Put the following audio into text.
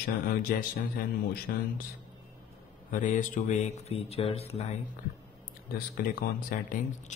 Gestures and motions, raise to wake features like, just click on settings.